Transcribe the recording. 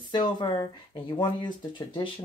Silver, and you want to use the traditional.